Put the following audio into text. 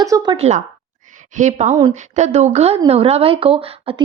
उपटला. हे पाहून त्या दोघं नवरा बायको.